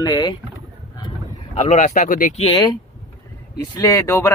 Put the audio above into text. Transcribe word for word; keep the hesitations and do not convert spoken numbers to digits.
है। आप लोग रास्ता को देखिए, इसलिए दोबारा।